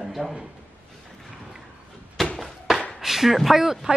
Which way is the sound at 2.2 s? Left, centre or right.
Centre.